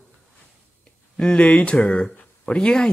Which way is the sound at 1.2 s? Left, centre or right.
Left.